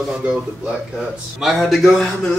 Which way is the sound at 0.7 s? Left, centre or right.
Centre.